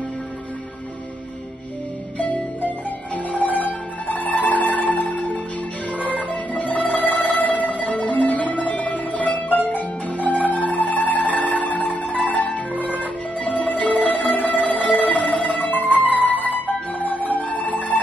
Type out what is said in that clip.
(no speech)